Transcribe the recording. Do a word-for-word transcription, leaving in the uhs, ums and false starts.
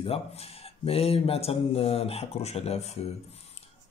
Mais ما تنحكروش عليها في.